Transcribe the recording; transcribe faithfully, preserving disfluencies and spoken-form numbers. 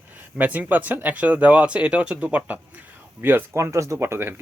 Matching পাচ্ছেন, একসাথে দেওয়া আছে। এটা হচ্ছে দুপাট্টা ভিউয়ার্স, কন্ট্রাস্ট দুপাট্টা দেখেন।